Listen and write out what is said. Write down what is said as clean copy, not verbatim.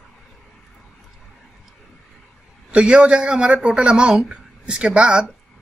तो ये हो जाएगा हमारा टोटल अमाउंट। इसके बाद